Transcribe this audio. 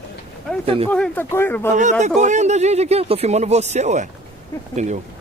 Aí tá correndo, tá correndo. Tá correndo a gente aqui, eu tô filmando você, ué. Entendeu?